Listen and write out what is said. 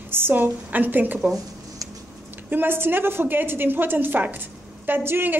So unthinkable. We must never forget the important fact that during a